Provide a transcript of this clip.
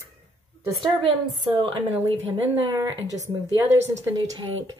disturb him. So I'm gonna leave him in there and just move the others into the new tank.